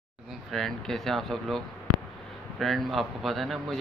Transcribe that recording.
Friend, कैसे हैं आप सब लोग? फ्रेंड, आपको पता है ना मुझे।